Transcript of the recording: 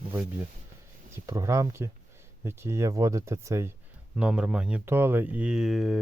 Виб'є ті програмки, які є, вводите цей номер магнітоли і.